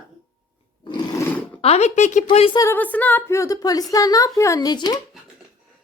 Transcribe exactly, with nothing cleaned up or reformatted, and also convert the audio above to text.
Ahmet, peki polis arabası ne yapıyordu? Polisler ne yapıyor anneciğim?